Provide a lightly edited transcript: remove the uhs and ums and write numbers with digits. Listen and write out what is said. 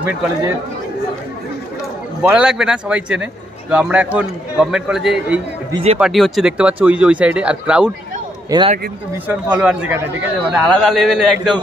Government কলেজের বলা লাগবে না, সবাই চেনে। তো আমরা এখন গভর্নমেন্ট কলেজে এই ডিজে পার্টি হচ্ছে, দেখতে পাচ্ছ ওই যে ওই সাইডে, আর ক্রাউড এনার কিন্তু ভীষণ ফলোয়ার যেখানে, ঠিক আছে, মানে আলাদা লেভেলে একদম।